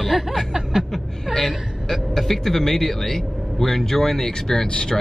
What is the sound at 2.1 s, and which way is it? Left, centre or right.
A man's voice, centre.